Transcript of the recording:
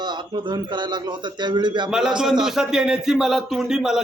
आत्मदहन करायला लागला होता त्यावेळी बी आपल्याला मला 2 दिवसात देण्याची मला तोंडी मला.